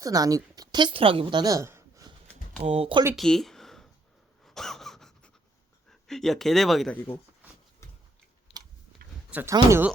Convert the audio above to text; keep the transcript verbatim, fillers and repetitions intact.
아니, 테스트라기보다는 어 퀄리티. 야, 개대박이다 이거. 자, 탕류.